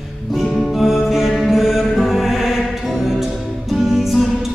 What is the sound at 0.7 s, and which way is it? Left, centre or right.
Music, centre.